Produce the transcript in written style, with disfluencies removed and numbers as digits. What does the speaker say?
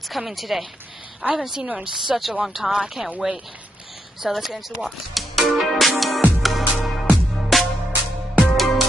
It's coming today. I haven't seen her in such a long time. I can't wait. So let's get into the walk.